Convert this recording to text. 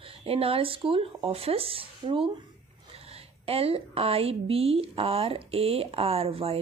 In our school, office room. LIBRARY.